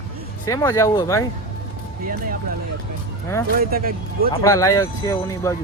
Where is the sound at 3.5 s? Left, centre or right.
Right.